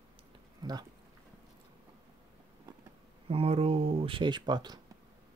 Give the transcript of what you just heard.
Da. Numărul 64.